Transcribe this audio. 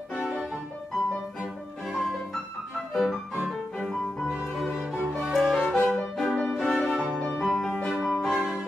(no speech)